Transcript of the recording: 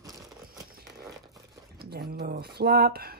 Then a little flop.